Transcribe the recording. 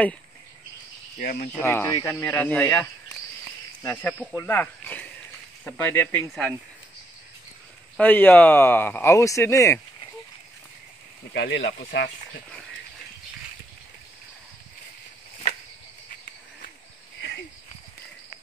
Dia mencuri itu ikan merah saya. Nah, saya pukul lah sampai dia pingsan. Haiya, aus ini. Ini kali lah kusas.